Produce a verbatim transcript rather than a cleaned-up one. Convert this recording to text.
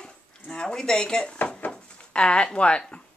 Now we bake it. At what?